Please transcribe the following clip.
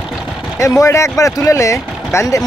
এ মইটা একবারে তুলেলে বান্ধে।